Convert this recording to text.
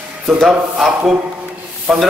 तो तब आपको 15।